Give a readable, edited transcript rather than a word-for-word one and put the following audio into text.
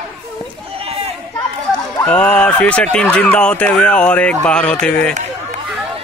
और फिर से टीम जिंदा होते हुए और एक बाहर होते हुए।